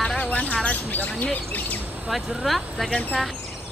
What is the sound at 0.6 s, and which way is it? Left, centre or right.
Speech, left.